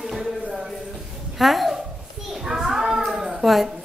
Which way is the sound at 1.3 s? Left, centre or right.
Centre.